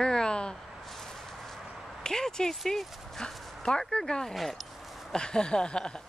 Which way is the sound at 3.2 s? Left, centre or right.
Centre.